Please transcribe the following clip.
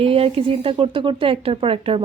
এই আর কি চিন্তা করতে করতে একটার পর একটার।